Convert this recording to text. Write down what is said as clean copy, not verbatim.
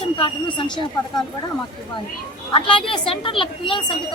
కార్డులు, సంక్షేమ పథకాలు కూడా మాకు ఇవ్వాలి. అట్లాగే సెంటర్లకు పిల్లల సంఖ్య.